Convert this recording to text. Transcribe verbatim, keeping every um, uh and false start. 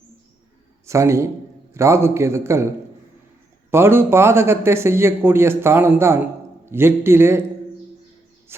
சனி ராகு கேதுக்கள் படு பாதகத்தை செய்யக்கூடிய ஸ்தானம்தான் எட்டிலே.